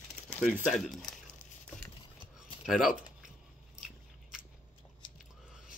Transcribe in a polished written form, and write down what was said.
Very excited. Try it out.